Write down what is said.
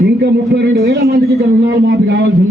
ఇంకా 32,000 మందికి ఇక్కడ రుణాలు మాఫీ కావాల్సి.